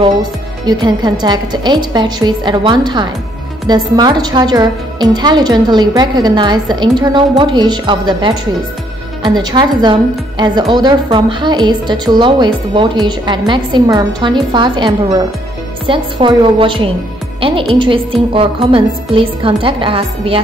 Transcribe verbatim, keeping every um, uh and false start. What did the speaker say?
Rolls, you can connect eight batteries at one time. The smart charger intelligently recognizes the internal voltage of the batteries and charges them as the order from highest to lowest voltage at maximum twenty-five amperes. Thanks for your watching. Any interesting or comments, please contact us via